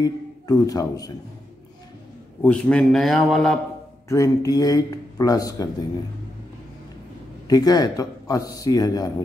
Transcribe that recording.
2000, उसमें नया वाला 28 प्लस कर देंगे, ठीक है, तो 80,000 हो।